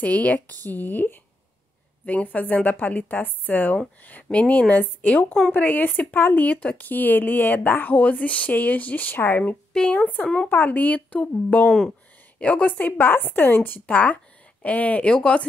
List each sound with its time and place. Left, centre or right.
0.0 s speech: left
4.3 s speech: left
12.8 s speech: left; by 15.4 s centre